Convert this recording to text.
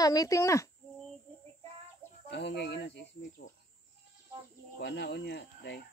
Meeting na. Ako nga gina si Ismi ko. Kuha na niya, day.